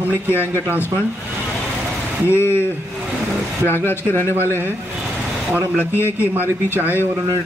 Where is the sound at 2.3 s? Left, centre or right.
Left.